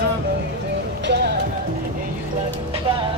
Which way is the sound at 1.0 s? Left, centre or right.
Right.